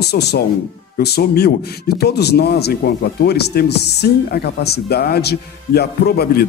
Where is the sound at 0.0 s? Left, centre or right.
Left.